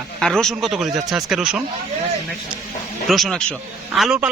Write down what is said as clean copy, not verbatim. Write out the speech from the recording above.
আর রসুন কত করে যাচ্ছে আজকে? রসুন 100। আলুর।